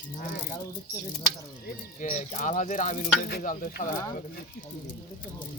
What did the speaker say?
আলহাজের আমিনুলের যে জালতে সাদা।